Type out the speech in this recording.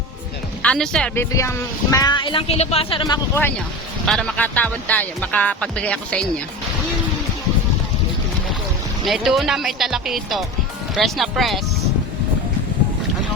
Ano sir, bibigyan, ilang kilo pa sir ang makukuha nyo? Para makatawad tayo, makapagbigay ako sa inyo. May tuna, may talakitok. Press na press.